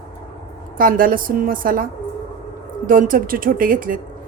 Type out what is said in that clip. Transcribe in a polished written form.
कांदा लसूण मसाला 2 चमचे छोटे घेतलेत.